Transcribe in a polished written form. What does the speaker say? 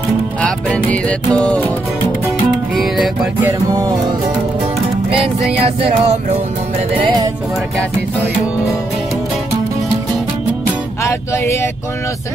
Aprendí de todo y de cualquier modo. Me enseñé a ser hombre, un hombre derecho, porque así soy yo. Alto ahí con los.